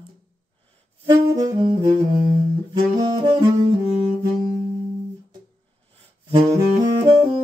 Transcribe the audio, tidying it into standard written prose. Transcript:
(no speech)